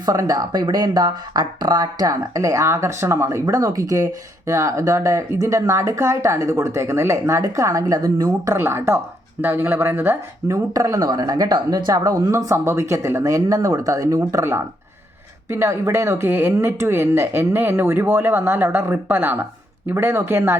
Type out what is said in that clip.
ഡിഫറന്റാണ്. അപ്പോൾ ഇവിടെ എന്താ? അട്രാക്റ്റ് ആണ്, അല്ലേ? ആകർഷണമാണ്. ഇവിടെ നോക്കിക്കേ, ഇതാണ്ട് ഇതിന്റെ നടുക്കായിട്ടാണ് ഇത് കൊടുത്തേക്കുന്നത്, അല്ലേ? നടുക്കാണെങ്കിൽ അത് ന്യൂട്രലാട്ടോ. എന്താ നിങ്ങൾ പറയുന്നത്? ന്യൂട്രൽ എന്ന് പറയണം കേട്ടോ. എന്ന് വെച്ചാൽ അവിടെ ഒന്നും സംഭവിക്കത്തില്ലെന്ന്. എന്നെന്ന് കൊടുത്താൽ അത് ന്യൂട്രലാണ്. പിന്നെ ഇവിടെ നോക്കിയേ, N to N, N N ഒരുപോലെ വന്നാൽ അവിടെ റിപ്പലാണ്. ഇവിടെ നോക്കിയാൽ.